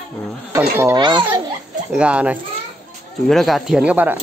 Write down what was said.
Còn có gà này, chủ yếu là gà thiến các bạn ạ.